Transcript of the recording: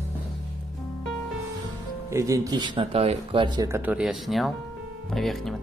Идентично той квартире, которую я снял на верхнем.